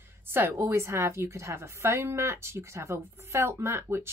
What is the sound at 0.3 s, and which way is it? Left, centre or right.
A woman's voice, right.